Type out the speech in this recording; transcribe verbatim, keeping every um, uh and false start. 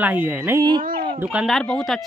ही है नहीं, दुकानदार बहुत अच्छा।